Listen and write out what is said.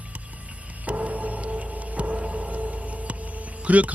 เครือ